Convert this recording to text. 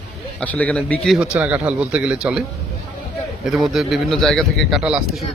আসলে এখানে বিক্রি হচ্ছে না কাঁঠাল বলতে গেলে চলে। ইতিমধ্যে বিভিন্ন জায়গা থেকে কাঁঠাল আসতে শুরু।